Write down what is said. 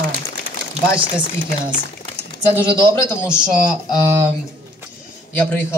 Бачите, скільки нас. Це дуже добре, тому що я приїхала.